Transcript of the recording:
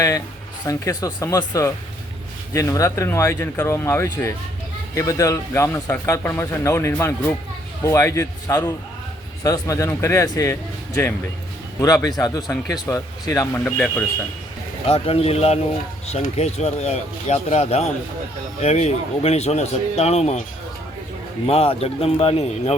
શંખેશ્વર સમસ્ત જે નવરાત્રિનું આયોજન કરવામાં આવ્યું છે એ બદલ ગામનો સહકાર પણ મળશે. નવનિર્માણ ગ્રુપ બહુ આયોજિત સારું સરસ મજાનું કર્યા છે. જય અંબે. ભૂરાભાઈ સાધુ, શંખેશ્વર, શ્રી રામ મંડપ ડેકોરેશન. પાટણ જિલ્લાનું શંખેશ્વર યાત્રાધામ એવી 1997માં મા જગદંબાની નવ.